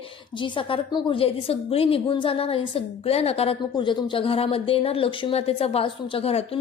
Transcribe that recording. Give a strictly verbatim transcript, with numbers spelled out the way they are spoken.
जी सकारात्मक ऊर्जा आहे ती सगळी निघून जाणार आणि सगळ्या नकारात्मक ऊर्जा तुमच्या घरामध्ये येणार. लक्ष्मी मातेचा वास तुमच्या घरातून.